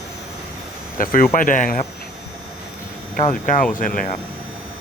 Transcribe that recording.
แต่ feel ป้ายแดงนะครับ 99%เลยครับ